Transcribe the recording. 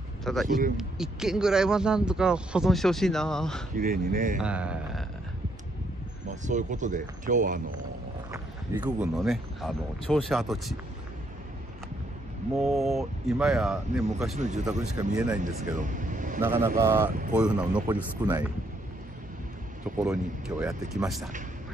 ただ一軒ぐらいはなんとか保存してほしいな。綺麗にね。まあそういうことで今日は陸軍のね、庁舎跡地、もう今やね、昔の住宅にしか見えないんですけど、なかなかこういうふうなの残り少ないところに今日やってきました。